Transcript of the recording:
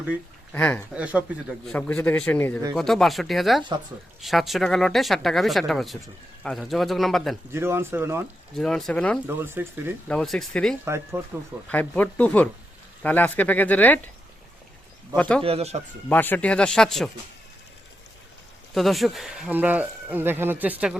হ্যাঁ, সব কিছু দেখবে। সব কিছু দেখে শুনে নিয়ে যাবে। কত? 62,000 700। 700 টাকা লটে 60 টাকা 60টা বাছুর। আচ্ছা, যোগাযোগ নাম্বার দেন। 0171 0171 663 663 5424। 5424। তাহলে আজকে প্যাকেজের রেট কত? 62,700। 62,700। তো দর্শক, আমরা দেখানোর চেষ্টা।